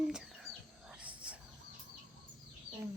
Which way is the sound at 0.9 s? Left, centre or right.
Centre.